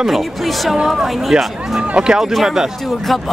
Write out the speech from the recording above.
Can you please show up? I need you. Okay, I'll do my best. Do a couple.